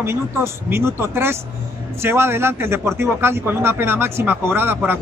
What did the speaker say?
Minutos, minuto 3, se va adelante el Deportivo Cali con una pena máxima cobrada por